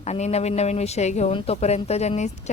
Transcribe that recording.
आणि नवीन नवीन विषय घेऊन. तोपर्यंत ज्यांनी